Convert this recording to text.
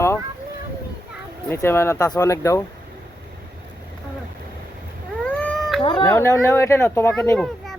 নিচে মানে তাস অনেক দাও। নাও নাও নাও, এটা নাও, তোমাকে নেবো।